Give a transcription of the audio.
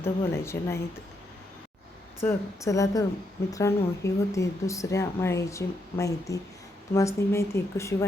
बोलायचे नाहीत. चला तर मित्रांनो, ही होती दुसऱ्या माळेची माहिती. तुम्हाला माहिती कशी.